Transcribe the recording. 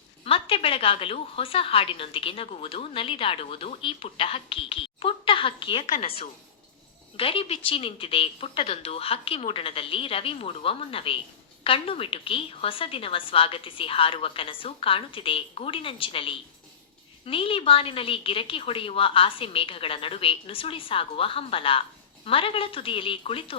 ಮತ್ತೆ ಬೆಳಗಾಗಲು ಹೊಸ ಹಾಡಿನೊಂದಿಗೆ ನಗುವುದು, ನಲಿದಾಡುವುದು ಈ ಪುಟ್ಟ ಹಕ್ಕಿ. ಪುಟ್ಟ ಹಕ್ಕಿಯ ಕನಸು. ಗರಿ ಬಿಚ್ಚಿ ನಿಂತಿದೆ ಪುಟ್ಟದೊಂದು ಹಕ್ಕಿ ಮೂಡಣದಲ್ಲಿ ರವಿ ಮೂಡುವ ಮುನ್ನವೇ. ಕಣ್ಣು ಮಿಟುಕಿ ಹೊಸ ದಿನವ ಸ್ವಾಗತಿಸಿ ಹಾರುವ ಕನಸು ಕಾಣುತ್ತಿದೆ ಗೂಡಿನಂಚಿನಲಿ. ನೀಲಿ ಬಾನಿನಲಿ ಗಿರಕಿ ಹೊಡೆಯುವ ಆಸೆ, ಮೇಘಗಳ ನಡುವೆ ನುಸುಳಿ ಸಾಗುವ ಹಂಬಲ. ಮರಗಳ ತುದಿಯಲಿ ಕುಳಿತು.